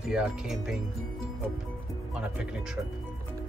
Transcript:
If you are camping or on a picnic trip.